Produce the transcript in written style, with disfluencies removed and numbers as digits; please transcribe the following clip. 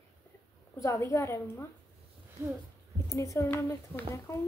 कुछ ज़्यादा ही आ रहा है मम्मा, इतने से मैं थोड़ा खाऊंगी।